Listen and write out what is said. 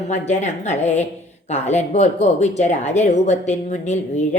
വഞ്ചനങ്ങളെ കാലൻ പോൽ കോപിച്ച രാജരൂപത്തിൻ മുന്നിൽ വീഴ.